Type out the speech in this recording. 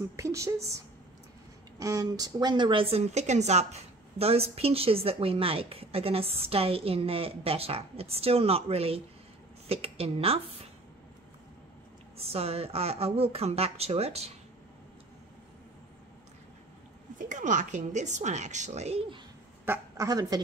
Pinches, and when the resin thickens up, those pinches that we make are going to stay in there better. It's still not really thick enough, so I will come back to it. I think I'm liking this one actually, but I haven't finished.